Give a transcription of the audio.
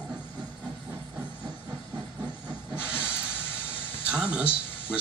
Thomas was